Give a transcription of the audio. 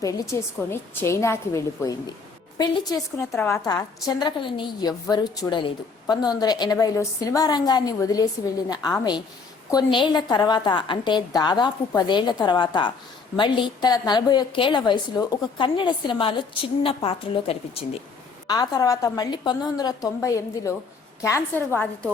పెళ్లి చేసుకొని చైనాకి వెళ్ళిపోయింది. పెళ్లి చేసుకున్న తర్వాత చంద్రకళని ఎవ్వరూ చూడలేదు. 1980లో సినిమా రంగాన్ని వదిలేసి వెళ్లిన ఆమె కొన్నేళ్ల తర్వాత, అంటే దాదాపు 10 ఏళ్ల తర్వాత మళ్ళీ తన 41 ఏళ్ల వయసులో ఒక కన్నడ సినిమాలో చిన్న పాత్రలో కనిపించింది. ఆ తర్వాత మళ్ళీ 1998లో క్యాన్సర్ వ్యాధితో